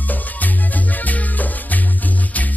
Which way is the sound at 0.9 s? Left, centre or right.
Left.